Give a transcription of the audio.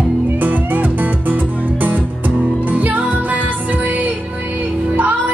You're my sweet.